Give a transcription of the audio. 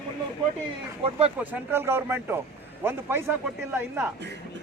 300 ಕೋಟಿ ಕೊಡಬೇಕು central government, ಒಂದು ಪೈಸಾ ಕೊಟ್ಟಿಲ್ಲ ಇನ್ನ.